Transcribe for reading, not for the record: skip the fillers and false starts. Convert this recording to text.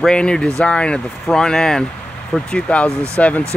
Brand new design at the front end for 2017.